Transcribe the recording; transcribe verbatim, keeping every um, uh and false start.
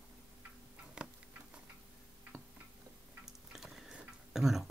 Immer noch